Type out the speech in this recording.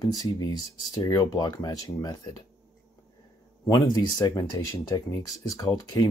OpenCV's stereoblock matching method. One of these segmentation techniques is called